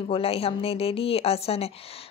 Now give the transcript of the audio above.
गोलाई हमने ले ली, ये आसन है।